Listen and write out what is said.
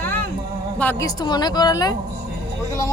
ভাগ্যিস তো মনে করালে।